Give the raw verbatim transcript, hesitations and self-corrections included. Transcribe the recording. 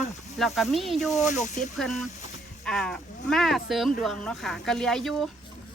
แล้วก็มีอยู่ลูกศิษย์เพิ่น อ่ามาเสริมดวงเนาะค่ะก็เหลืออยู่